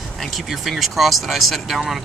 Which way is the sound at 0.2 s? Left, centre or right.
Centre.